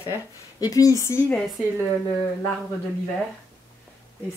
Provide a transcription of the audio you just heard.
Faire. Et puis ici, ben, c'est l'arbre de l'hiver. Et